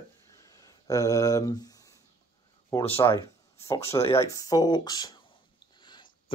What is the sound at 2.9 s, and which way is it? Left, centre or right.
Speech, left.